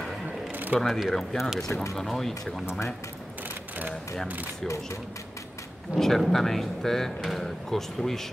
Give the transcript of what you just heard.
Torno a dire, è un piano che secondo noi, secondo me, è ambizioso, certamente costruisce.